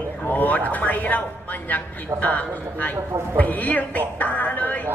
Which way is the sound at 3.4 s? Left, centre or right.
Left.